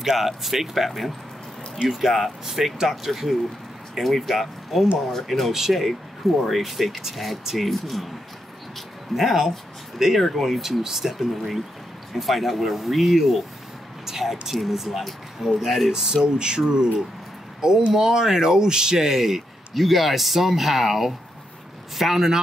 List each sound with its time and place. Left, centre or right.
0.0 s speech: centre
9.1 s speech: centre